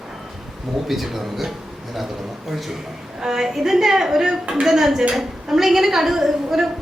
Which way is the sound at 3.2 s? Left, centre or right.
Centre.